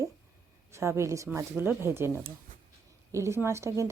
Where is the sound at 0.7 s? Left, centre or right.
Centre.